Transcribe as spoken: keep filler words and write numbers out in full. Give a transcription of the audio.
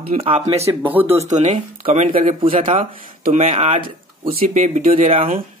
आप में से बहुत दोस्तों ने कमेंट करके पूछा था, तो मैं आज उसी पे वीडियो दे रहा हूँ।